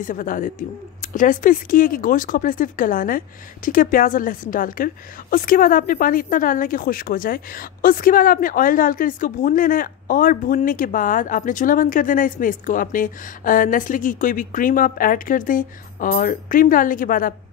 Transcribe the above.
से बता देती हूँ। रेसिपी इसकी है कि गोश्त को आपने सिर्फ गलाना है, ठीक है, प्याज और लहसुन डालकर। उसके बाद आपने पानी इतना डालना है कि खुश्क हो जाए। उसके बाद आपने ऑयल डालकर इसको भून लेना है और भूनने के बाद आपने चूल्हा बंद कर देना है। इसमें इसको आपने नेस्ले की कोई भी क्रीम आप ऐड कर दें और क्रीम डालने के बाद आप।